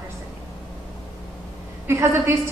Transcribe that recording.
City. Because of these